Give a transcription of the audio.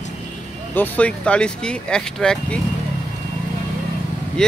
241 की एक्सट्रैक्ट की। ये।